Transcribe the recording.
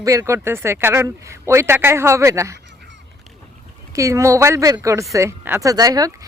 বের করতেছে, কারণ ওই টাকায় হবে না, কি মোবাইল বের করছে। আচ্ছা যাই হোক।